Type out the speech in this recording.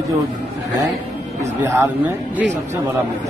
जो है इस बिहार में सबसे बड़ा मुद्दा।